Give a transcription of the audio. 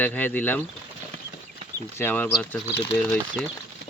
দেখাই দিলাম যে আমার বাচ্চা ফুটে বের হয়েছে।